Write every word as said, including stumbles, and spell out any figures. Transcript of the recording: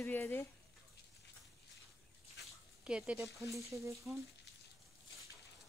ବି କେତେଟା ଫଲିছে ଦେଖୁନ୍।